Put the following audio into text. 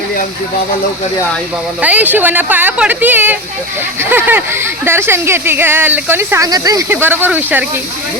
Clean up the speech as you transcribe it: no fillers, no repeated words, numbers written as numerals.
आमचे बाबा लवकर या, आई बाबा लवकर. आई शिवना पाया पडतीये, दर्शन घेते ग. कोणी सांगत नाही, बरोबर हुशार की.